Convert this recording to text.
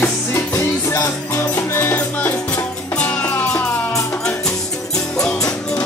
Incidências, problemas não mais.